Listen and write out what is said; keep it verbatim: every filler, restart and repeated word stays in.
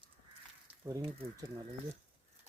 ഒരുങ്ങി കുഴിച്ചിടണം, അല്ലെങ്കിൽ.